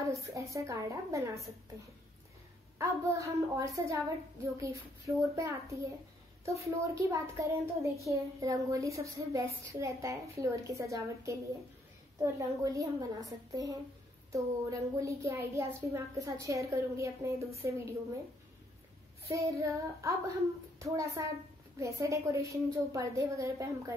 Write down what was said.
और ऐसा कार्ड आप बना सकते हैं। अब हम और सजावट जो कि फ्लोर पे आती है, तो फ्लोर की बात करें तो देखिए रंगोली सबसे बेस्ट रहता है फ्लोर की सजावट के लिए। तो रंगोली हम बना सकते हैं। तो रंगोली के आइडियाज़ भी मैं आपके साथ शेयर करूंगी अपने दूसरे वीडियो में। फिर अब हम थोड़ा सा वैसे डेकोरेशन जो पर्दे वगैरह पे हम